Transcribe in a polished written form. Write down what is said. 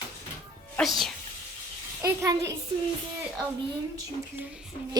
Ay. İlk önce isminizi alayım çünkü şimdi.